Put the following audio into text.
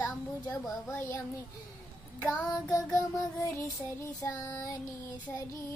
అంబుజ భవయమి గా గ గ మ గ రి సరి సా ని సరి.